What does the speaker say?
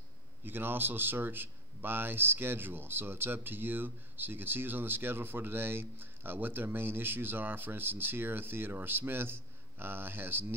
You can also search by schedule, so it's up to you. So you can see who's on the schedule for today, what their main issues are. For instance, here, Theodore Smith has